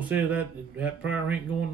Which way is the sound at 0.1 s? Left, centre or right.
Centre.